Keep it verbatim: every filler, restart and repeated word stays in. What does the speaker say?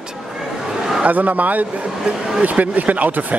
Also normal, ich bin, ich bin Autofan.